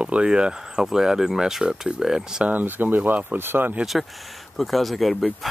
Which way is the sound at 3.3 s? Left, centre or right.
Right.